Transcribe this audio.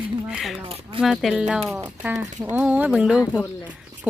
มาตลอด มาแต่หล่อค่ะ โอ้ยเบิ่งดู ผู้